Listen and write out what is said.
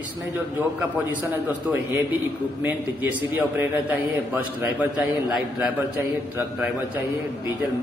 इसमें जो जॉब का पोजीशन है दोस्तों, heavy equipment JCB operator चाहिए, बस ड्राइवर चाहिए, लाइट ड्राइवर चाहिए, ट्रक ड्राइवर चाहिए, डीजल।